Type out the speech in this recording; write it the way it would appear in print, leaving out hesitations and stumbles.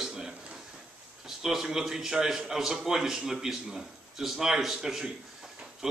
Христос ему отвечаешь, а в законе что написано? Ты знаешь, скажи.